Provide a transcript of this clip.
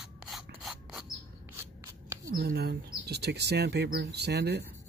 And then just take a sandpaper, sand it.